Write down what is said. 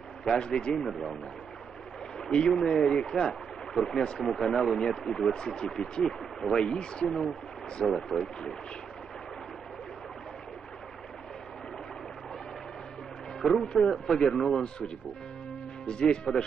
Каждый день над волнами. И юная река, Туркменскому каналу нет и 25, воистину золотой ключ. Круто повернул он судьбу. Здесь подошел.